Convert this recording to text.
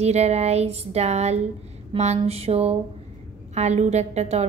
জিরা রাইস, ডাল, মাংস, আলুর একটা।